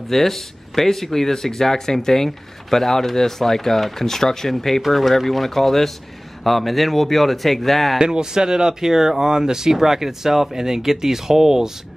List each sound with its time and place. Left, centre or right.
0.1 s speech: centre
8.0 s speech: right